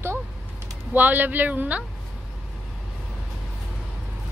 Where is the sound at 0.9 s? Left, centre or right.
Right.